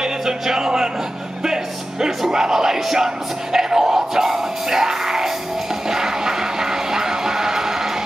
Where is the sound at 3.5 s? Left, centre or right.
Centre.